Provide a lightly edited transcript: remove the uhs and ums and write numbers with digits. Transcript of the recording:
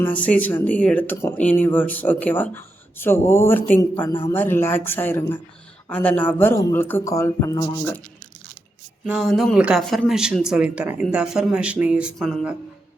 Message வந்து எடுத்துக்கும் universe, ஓகேவா? So over think பண்ணாமல் ரிலாக்ஸாக இருங்க. அந்த நபர் உங்களுக்கு கால் பண்ணுவாங்க. நான் வந்து உங்களுக்கு அஃபர்மேஷன் சொல்லித்தரேன். இந்த அஃபர்மேஷனை யூஸ் பண்ணுங்கள்.